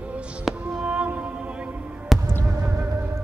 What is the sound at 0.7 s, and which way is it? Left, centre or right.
Music, centre.